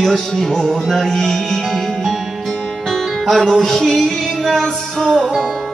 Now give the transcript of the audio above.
由もない。あの日がそう。